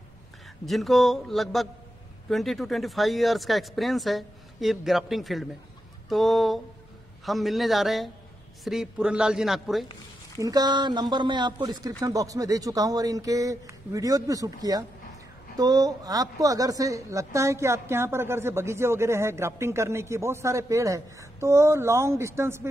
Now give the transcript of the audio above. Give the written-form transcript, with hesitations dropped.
जिनको लगभग 20 to 25 years का एक्सपीरियंस है ये ग्राफ्टिंग फील्ड में। तो हम मिलने जा रहे हैं श्री पूरनलाल जी नागपुरे। इनका नंबर मैं आपको डिस्क्रिप्शन बॉक्स में दे चुका हूं और इनके वीडियोज भी शूट किया। तो आपको अगर से लगता है कि आपके यहाँ पर अगर से बगीचे वगैरह है, ग्राफ्टिंग करने की बहुत सारे पेड़ है, तो लॉन्ग डिस्टेंस पे।